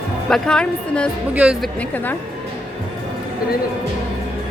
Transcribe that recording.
Bakar mısınız? Bu gözlük ne kadar?